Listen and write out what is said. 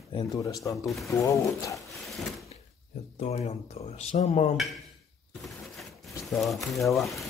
Entuudestaan tuttu ollut. Ja toi on toi sama. Sitä on vielä.